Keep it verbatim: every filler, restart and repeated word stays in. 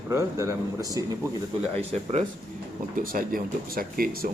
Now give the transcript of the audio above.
Dalam resip ni pun kita tulis air cypress untuk saja untuk pesakit.